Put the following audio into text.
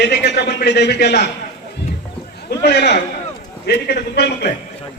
ವೇದಿಕೆ ಹತ್ರ ಬಂದ್ಬಿಡಿ ದಯವಿಟ್ಟು ಎಲ್ಲ. ಕುತ್ಕೊಳ್ಳಿ ಎಲ್ಲ, ವೇದಿಕೆ ಹತ್ರ ಕುತ್ಕೊಳ್ಳಿ ಮಕ್ಕಳೇ.